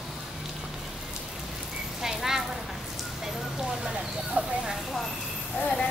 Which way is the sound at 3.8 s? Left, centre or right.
Centre.